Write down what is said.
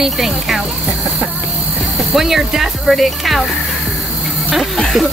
Anything counts. When you're desperate, it counts.